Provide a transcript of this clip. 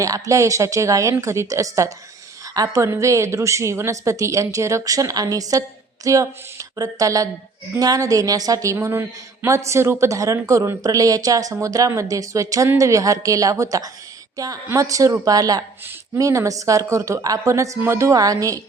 आपल्या यशाचे गायन करीत असतात. आपण वेद, ऋषी, वनस्पती यांचे रक्षण आणि सत्यव्रताला ज्ञान देण्यासाठी म्हणून मत्स्यरूप धारण करून प्रलयाच्या समुद्रामध्ये स्वच्छंद विहार केला होता. त्या मत्स्यरूपाला मी नमस्कार करतो. आपणच मधु आणि